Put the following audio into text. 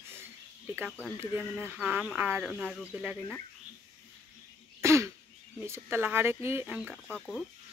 ᱴᱤᱠᱟ ᱠᱚ ᱮᱢ ᱠᱮᱫᱮᱭᱟ, ᱢᱟᱱᱮ ᱦᱟᱢ ᱟᱨ ᱚᱱᱟ ᱨᱩᱵᱮᱞᱟ ᱨᱮᱱᱟᱜ᱾ ᱢᱤᱫ ᱥᱚᱯᱛᱟ ᱞᱟᱦᱟ ᱨᱮᱜᱮ ᱮᱢ ᱠᱟᱜ ᱠᱚᱣᱟ ᱠᱚ᱾